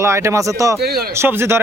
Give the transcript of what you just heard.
Item আছে তো সবজি ধরে।